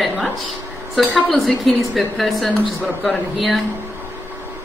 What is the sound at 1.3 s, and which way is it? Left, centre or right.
A woman's voice, centre.